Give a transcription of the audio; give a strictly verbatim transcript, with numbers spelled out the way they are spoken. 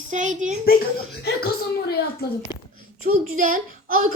Seydin. Bekle dur. He, kasanın oraya atladım. Çok güzel.